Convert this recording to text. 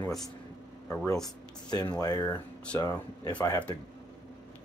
With a real thin layer, so if I have to